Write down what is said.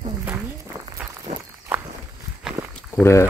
これ。